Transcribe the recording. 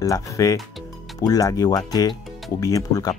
l ap fè pou l lage w atè oubyen pou l kapab.